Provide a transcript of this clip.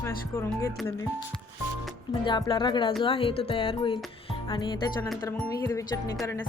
Smash करून घेतलं मी, म्हणजे आपला रगडा जो आहे तो तयार होईल. आणि त्याच्यानंतर मग मी हिरवी चटणी करण्यासाठी.